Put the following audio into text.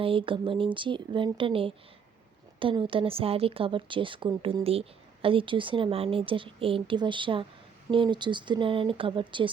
గమనించి వెంటనే తను తన శారీ కవర్ చేసుకుంటుంది. అది చూసిన మేనేజర్, ఏంటి వర్ష, నేను చూస్తున్నానని కవర్.